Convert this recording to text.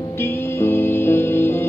Di.